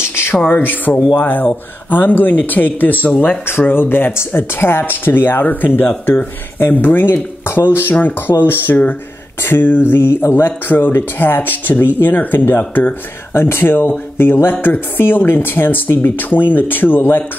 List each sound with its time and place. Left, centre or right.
0.0 s a sound: left
0.5 s speech: left
13.3 s speech: left